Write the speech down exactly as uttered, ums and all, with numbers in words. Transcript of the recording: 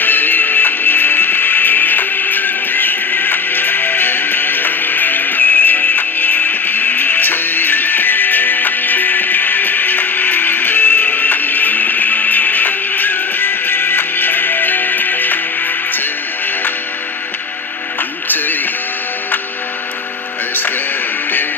Take, I miss you, and I love you. You take, I never leave you. Take, you take, I scared.